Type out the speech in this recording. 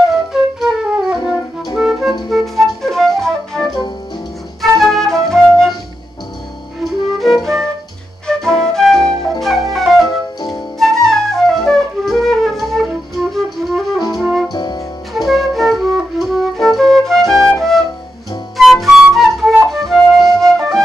(no speech)